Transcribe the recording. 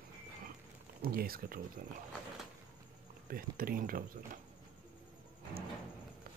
ये इसका ट्राउज़र है, बेहतरीन ट्राउज़र है।